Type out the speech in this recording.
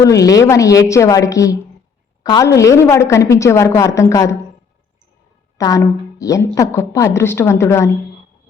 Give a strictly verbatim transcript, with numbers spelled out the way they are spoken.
లేవని ఏడ్చేవాడికి కాళ్ళు లేనివాడు కనిపించే వరకు అర్థం కాదు తాను ఎంత గొప్ప అదృష్టవంతుడు అని.